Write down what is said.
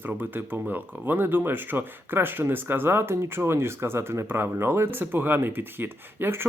Зробити помилку. Вони думають, що краще не сказати нічого, ніж сказати неправильно, але це поганий підхід. Якщо